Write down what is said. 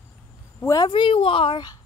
Wherever you are,